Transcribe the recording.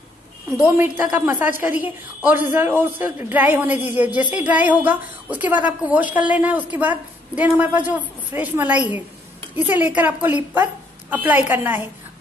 2 minute तक आप massage करिए और रिजल्ट और उसे ड्राई होने दीजिए। जैसे ही ड्राई होगा उसके बाद आपको वॉश कर लेना है। उसके बाद then हमारे पास जो फ्रेश मलाई है इसे लेकर आपको लिप पर अप्लाई करना है।